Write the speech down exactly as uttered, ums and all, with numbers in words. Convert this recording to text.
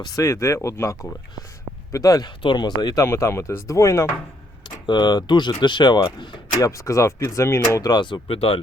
Все йде однакове. Педаль тормоза і там, і там іде здвоєна. Е, Дуже дешева, я б сказав, під заміну одразу педаль.